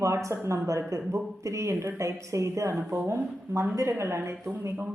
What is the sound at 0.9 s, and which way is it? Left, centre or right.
A woman's voice, right.